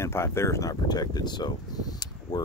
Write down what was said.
Pipe there is not protected, so we're